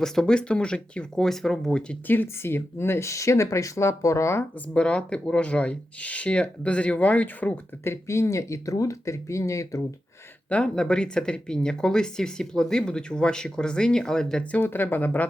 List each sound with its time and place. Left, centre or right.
0.0 s speech: centre
2.0 s speech: left
4.7 s speech: centre
7.9 s speech: left
10.5 s speech: centre
14.5 s speech: left